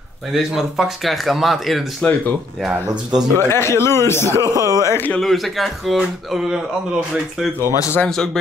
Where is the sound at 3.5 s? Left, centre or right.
Left.